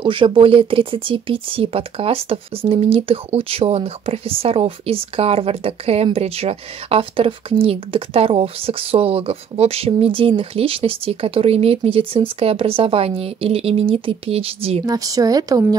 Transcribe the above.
Уже более 35 подкастов знаменитых ученых, профессоров из Гарварда, Кембриджа, авторов книг, докторов, сексологов, в общем, медийных личностей, которые имеют медицинское образование или именитый PhD. На все это у меня